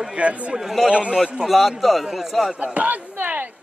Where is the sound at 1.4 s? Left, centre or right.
Centre.